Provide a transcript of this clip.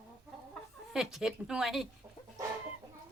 เจ็ดหน่วย